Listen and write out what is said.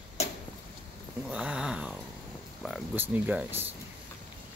Wow, bagus nih guys.